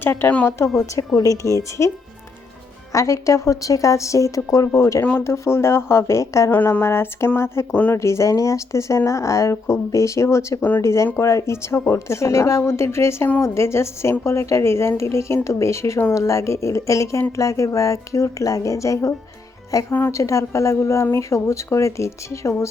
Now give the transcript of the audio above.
চারটার মতো হচ্ছে করে দিয়েছি। আরেকটা হচ্ছে কাজ যেহেতু করব, ওটার মধ্যে ফুল দেওয়া হবে, কারণ আমার আজকে মাথায় কোনো ডিজাইনই আসতেছে না, আর খুব বেশি হচ্ছে কোনো ডিজাইন করার ইচ্ছাও করতেছে না। ছেলে বাবুদের ড্রেসের মধ্যে জাস্ট সিম্পল একটা ডিজাইন দিলে কিন্তু বেশি সুন্দর লাগে, এলিগেন্ট লাগে বা কিউট লাগে। যাই হোক, এখন হচ্ছে ডালপালাগুলো আমি সবুজ করে দিচ্ছি। সবুজ।